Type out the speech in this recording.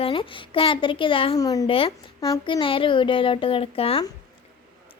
കാരണം അത്രയ്ക്ക് ദാഹമുണ്ട്. നമുക്ക് നേരെ വീഡിയോയിലോട്ട് കിടക്കാം.